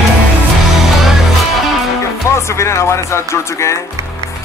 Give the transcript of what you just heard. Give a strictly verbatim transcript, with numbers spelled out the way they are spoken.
First winner हमारे साथ जुड़ चुके हैं।